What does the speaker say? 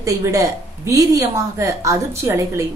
விட வீரியமாக அதிர்ச்சி அலைகளை.